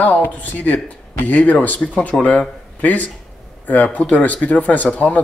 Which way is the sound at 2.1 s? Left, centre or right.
Centre.